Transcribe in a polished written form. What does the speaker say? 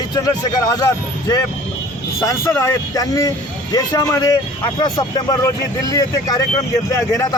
चंद्रशेखर आझाद जे सांसद आहेत, त्यांनी देशामध्ये 11 सप्टेंबर रोजी दिल्ली येथे कार्यक्रम घेण्यात.